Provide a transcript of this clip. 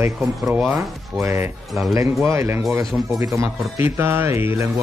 Podéis comprobar, pues, las lenguas, hay lenguas que son un poquito más cortitas y lenguas.